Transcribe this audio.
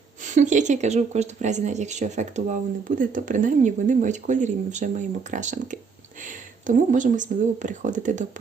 Як я кажу, в кожному разі, навіть якщо ефекту вау не буде, то принаймні вони мають колір і ми вже маємо крашанки. Тому можемо сміливо переходити до